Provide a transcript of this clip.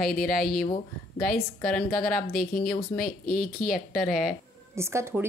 दिखाई दे रहा है ये वो। गाइस करण का अगर आप देखेंगे उसमें एक ही एक्टर है जिसका थोड़ी।